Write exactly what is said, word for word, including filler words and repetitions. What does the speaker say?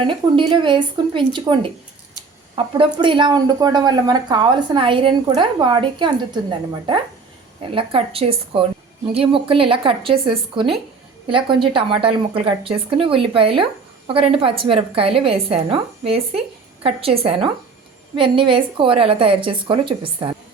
కుండీలో వేసుకుని పెంచుకోండి. అప్పుడప్పుడు ఇలా వండుకోవడం వల్ల మనకు కావాల్సిన ఐరన్ కూడా బాడీకి అందుతుంది అనమాట. ఇలా కట్ చేసుకోండి. ఈ ముక్కలు ఇలా కట్ చేసేసుకుని, ఇలా కొంచెం టమాటాలు ముక్కలు కట్ చేసుకుని, ఉల్లిపాయలు, ఒక రెండు పచ్చిమిరపకాయలు వేసాను. వేసి కట్ చేశాను. ఇవన్నీ వేసి కూర ఎలా తయారు చేసుకోవాలో చూపిస్తాను.